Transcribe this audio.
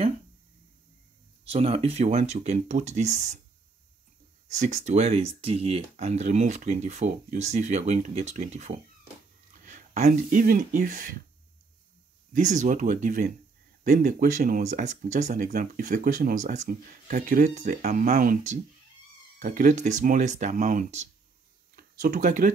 So now if you want, you can put this 60 where is t here and remove 24. You see if you are going to get 24. And even if this is what we are given, then the question was asking, just an example, if the question was asking, calculate the amount, calculate the smallest amount. So to calculate